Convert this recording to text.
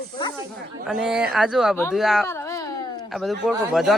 અને આ જો આ બધું પોળકો બધો.